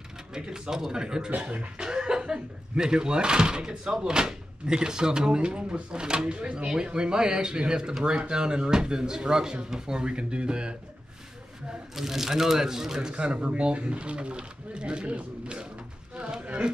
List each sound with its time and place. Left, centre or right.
0.3 s speech: centre
1.3 s scratching: right
1.8 s speech: centre
11.9 s speech: centre
13.1 s speech: right
16.2 s a sound: right